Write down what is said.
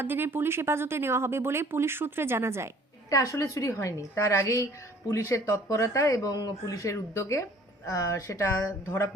দিনের পুলিশ হেফাজতে নেওয়া হবে বলে পুলিশ সূত্রে জানা যায়। এটা আসলে চুরি হয়নি, তার আগেই পুলিশের তৎপরতা এবং পুলিশের উদ্যোগে সেটা ধরা।